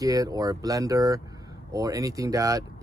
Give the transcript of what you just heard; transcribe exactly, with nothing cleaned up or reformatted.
Or a blender or anything that.